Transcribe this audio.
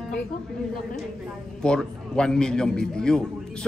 For 1 million BTU. So,